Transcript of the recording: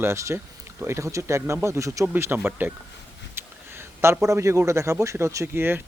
আসছে। তো এটা হচ্ছে tag number 224 number tag. তারপর আমি যে গরুটা দেখাবো সেটা হচ্ছে গিয়ে